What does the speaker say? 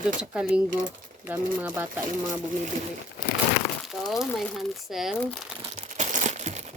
Tsaka Linggo. Daming mga bata yung mga bumibili. Ito, may Hansel.